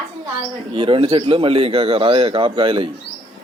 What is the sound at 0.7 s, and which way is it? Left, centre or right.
Speech, right.